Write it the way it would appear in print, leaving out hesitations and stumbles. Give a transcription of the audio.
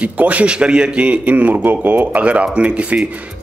कि कोशिश करिए कि इन मुर्गों को अगर आपने किसी